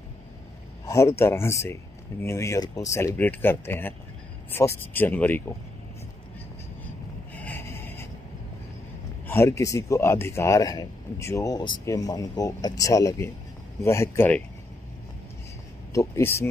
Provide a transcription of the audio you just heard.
हर तरह से new year को सेलिब्रेट करते हैं 1 जनवरी को। हर किसी को अधिकार है, जो उसके मन को अच्छा लगे वह करे। तो इसमें।